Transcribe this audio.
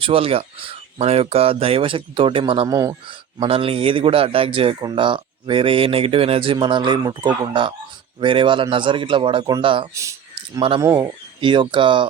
స్పిరిచువల్గా మన యొక్క దైవశక్తితోటి మనము మనల్ని ఏది కూడా అటాక్ చేయకుండా, వేరే ఏ నెగిటివ్ ఎనర్జీ మనల్ని ముట్టుకోకుండా, వేరే వాళ్ళ నజర్ గిట్ల పడకుండా మనము ఈ యొక్క.